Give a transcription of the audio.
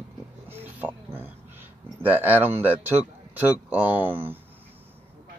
Fuck, man. That atom that took.